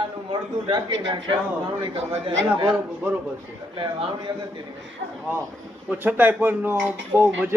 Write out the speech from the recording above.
મળતું ઢાંકીને ખેડૂત વાવણી કરવા જાય. ના ના, બરોબર બરોબર છે. એટલે વાવણી અગત્યની વસ્તુ. હા, તો છતાંય પણ બહુ મજા.